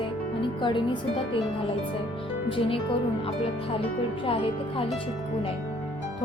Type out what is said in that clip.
आणि कडेनीसुद्धा तेल घालायचं आहे, जेणेकरून आपलं थालीपीठ जे आहे ते खाली चिपकू नये.